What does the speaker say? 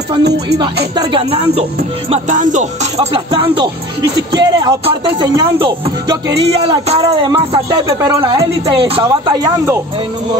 Fanú iba a estar ganando, matando, aplastando. Y si quieres, aparte enseñando. Yo quería la cara de Masatepe, pero la élite está batallando.